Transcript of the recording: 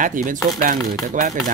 Thì bên shop đang gửi tới các bác cái giá.